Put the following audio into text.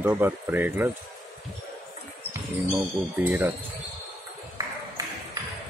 Dobar pregled i mogu birati.